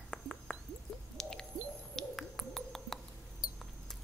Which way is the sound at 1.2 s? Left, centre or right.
Centre.